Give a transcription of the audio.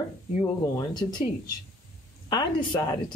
You are going to teach. I decided.